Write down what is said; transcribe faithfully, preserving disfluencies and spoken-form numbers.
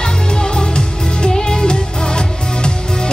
Schwindelfrei.